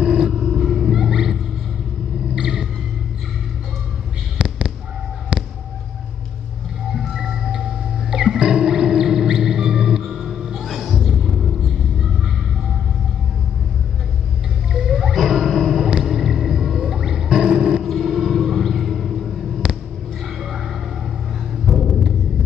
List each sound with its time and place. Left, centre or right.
0.0 s roar: centre
2.3 s rumble: centre
4.4 s fireworks: right
5.3 s a sound: right
6.9 s music: centre
10.6 s music: centre
14.7 s music: centre
17.8 s vehicle: centre
18.1 s a sound: centre
21.6 s a sound: centre